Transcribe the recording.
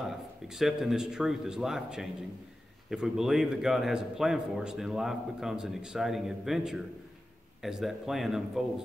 Accepting this truth is life-changing. If we believe that God has a plan for us, then life becomes an exciting adventure as that plan unfolds.